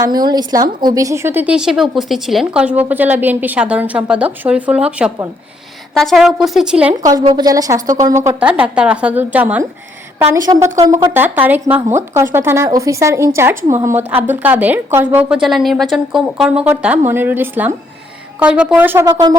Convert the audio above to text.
সামিউল ইসলাম ও বিশেষ অতিথি হিসেবে উপস্থিত ছিলেন কসবা উপজেলা বিএনপি সাধারণ সম্পাদক শরীফুল হক স্বপন। তাছাড়া উপস্থিত ছিলেন কসবা উপজেলা স্বাস্থ্য কর্মকর্তা ডাক্তার আসাদুজ্জামান, প্রাণী সম্পদ কর্মকর্তা তারেক মাহমুদ, কসবা থানার officer in charge Mohammad Abdul Kader, Kasba উপজেলা নির্বাচন কর্মকর্তা মনিরুল ইসলাম, কসবা পৌরসভা।